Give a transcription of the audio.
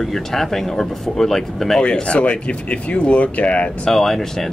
You're tapping or before, or like the menu. Oh yeah, so like if you look at... Oh, I understand.